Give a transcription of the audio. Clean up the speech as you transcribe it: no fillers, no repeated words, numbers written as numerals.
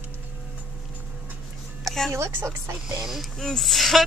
Yeah. You look so excited. I'm so